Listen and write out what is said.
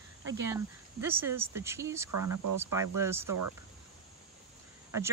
Again, this is The Cheese Chronicles by Liz Thorpe. A